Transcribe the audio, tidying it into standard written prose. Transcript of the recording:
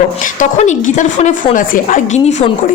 তখনই গীতার ফোনে ফোন আসে আর গিনি ফোন করে।